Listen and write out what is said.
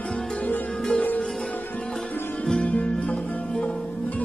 (no speech)